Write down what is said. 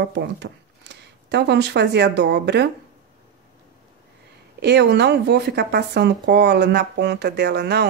A ponta. Então, vamos fazer a dobra. Eu não vou ficar passando cola na ponta dela, não.